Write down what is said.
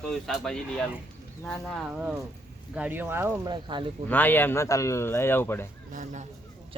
તો શાકભાજી લઈ આલું. ના ના, હવે ગાડીઓમાં આવો હમણાં ખાલી ખોટું. ના યાર, ના ચાલે, લઈ જવું પડે. ના ના.